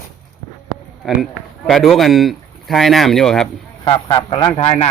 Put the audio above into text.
อันปลาดุกอันท้ายน้ำอยู่ครับ ครับครับกำลังทายน้